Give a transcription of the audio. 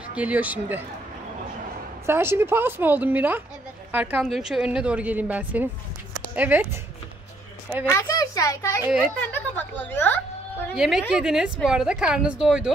Geliyor şimdi. Sen şimdi pause mu oldun Mira? Evet. Arkan dönük, şöyle önüne doğru geleyim ben senin. Evet. Evet. Arkadaşlar karşımda pembe kapaklanıyor. Yemek yediniz bu arada, karnınız doydu.